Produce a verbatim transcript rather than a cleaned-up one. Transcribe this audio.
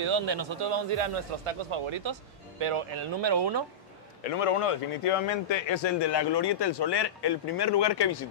Donde nosotros vamos a ir a nuestros tacos favoritos, pero en el número uno. El número uno definitivamente es el de la Glorieta El Soler, el primer lugar que visitamos.